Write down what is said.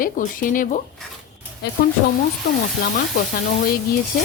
কষিয়ে নেব। এখন সমস্ত মশলা আমার কষানো হয়ে গিয়েছে।